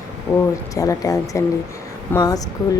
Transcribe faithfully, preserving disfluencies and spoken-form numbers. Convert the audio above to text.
ఓ చాలా thanks అండి. మా స్కూల్.